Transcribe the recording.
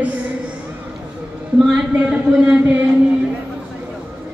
Mga atleta po natin.